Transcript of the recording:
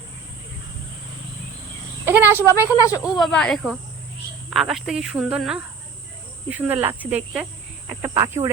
এখানে আসো বাবা, এখানে আসো। ও বাবা, দেখো আকাশটা কি সুন্দর না, কি সুন্দর লাগছে দেখতে। একটা পাখি উড়ে।